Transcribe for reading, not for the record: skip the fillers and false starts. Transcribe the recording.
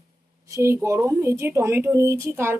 সেই গরম এই যে টমেটো নিয়েছি, কার।